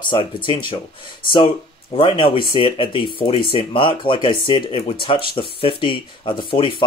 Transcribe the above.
Upside potential. So right now we see it at the 40 cent mark. Like I said, it would touch the 45